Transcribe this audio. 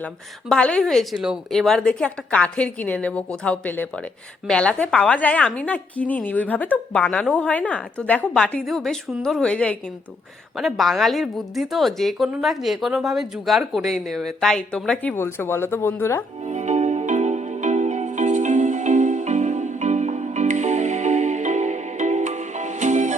ভালোই হয়েছিল। এবার দেখি একটা কাঠের কিনে নেব কোথাও পেলে পরে। মেলাতে পাওয়া যায়, আমি না কিনিনি, ওইভাবে তো বানানোও হয় না। তো দেখো বাটি দিয়েও বেশ সুন্দর হয়ে যায় কিন্তু, মানে বাঙালির বুদ্ধি তো যে কোনো না যে কোনোভাবে জোগাড় করেই নেবে। তাই তোমরা কি বলছো বলো তো বন্ধুরা?